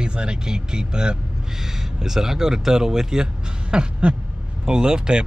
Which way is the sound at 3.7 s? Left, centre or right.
Right.